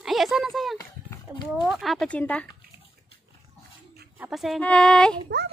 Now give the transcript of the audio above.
Ayo sana sayang. Ibu. Apa cinta? Apa sayang? Hai.